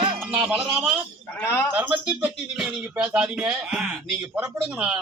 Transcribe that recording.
அண்ணா பலராமா, தர்மத்தை பத்தி இனிமே நீங்க பேசாதீங்க, நீங்க புறப்படுங்க. நான்.